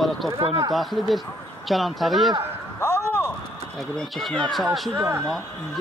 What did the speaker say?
Top oyuna daxil edir. Kənan Tağıyev rəqibini keçməyə çalışırdı, amma indi